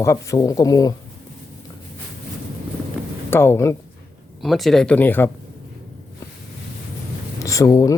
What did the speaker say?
ครับสูงกว่าหมู่ เก้ามันสิได้ตัวนี้ครับ 0